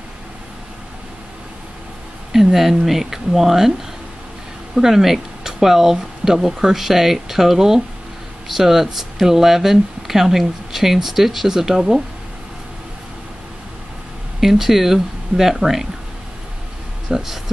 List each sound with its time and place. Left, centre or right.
2.3 s speech: centre
4.7 s speech: centre
14.4 s speech: centre
17.1 s speech: centre